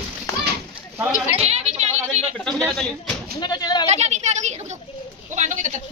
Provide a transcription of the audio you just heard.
चाची आप बीच में आ जाओगी, रुक जाओ।